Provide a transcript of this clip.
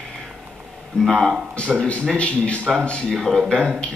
На залізничній станції Городенки.